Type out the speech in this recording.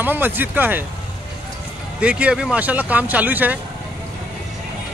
जामा मस्जिद का है। देखिए, अभी माशाल्लाह काम चालू है।